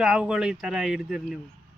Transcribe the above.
ಹಾವುಗಳು ಈ ಥರ ಹಿಡ್ದಿರಿ ನೀವು?